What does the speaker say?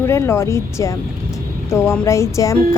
জুড়ে লরির জ্যাম। তো আমরা এই জ্যাম।